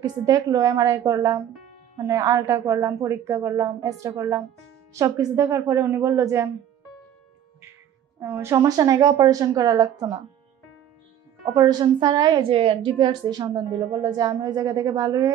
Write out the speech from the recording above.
কিছু দেখলো, এমআরআই করলাম, মানে আলট্রা করলাম, পরীক্ষা করলাম, এক্সরে করলাম, সব কিছু দেখার পরে উনি বললো যে সমস্যা নাই, অপারেশন করা লাগতো না, অপারেশন ছাড়াই ওই যে ডিপিআরসি সন্ধান দিল। বললো যে আমি ওই জায়গা থেকে ভালো হয়ে।